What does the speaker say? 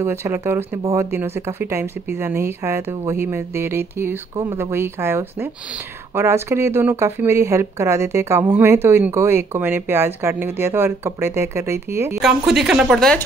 अच्छा लगता है। और उसने बहुत दिनों से, काफ़ी टाइम से पिज़्ज़ा नहीं खाया, तो वही मैं दे रही थी उसको, मतलब वही खाया उसने। और आजकल ये दोनों काफ़ी मेरी हेल्प करा देते हैं कामों में, तो इनको एक को मैंने प्याज काटने को दिया था और कपड़े तय कर रही थी। ये काम खुद ही करना पड़ता है।